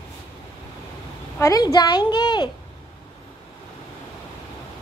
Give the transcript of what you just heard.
अरे जाएंगे।